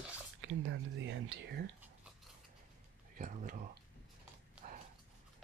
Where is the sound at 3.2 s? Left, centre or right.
Right.